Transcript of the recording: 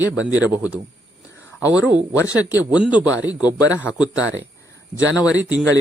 ಬಂದಿರಬಹುದು. ಅವರು ವರ್ಷಕ್ಕೆ ಒಂದು ಬಾರಿ ಗೊಬ್ಬರ ಹಾಕುತ್ತಾರೆ, ಜನವರಿ ತಿಂಗಳಿನಲ್ಲಿ.